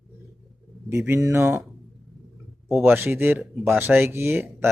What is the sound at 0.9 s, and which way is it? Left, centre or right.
Speech, right.